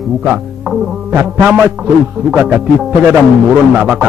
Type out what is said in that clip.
Su kan ka taama cɛw su kan ka t'i tɛgɛ da Moro Naba kan.